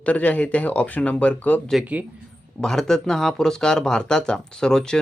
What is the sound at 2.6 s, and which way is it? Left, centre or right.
Speech, centre.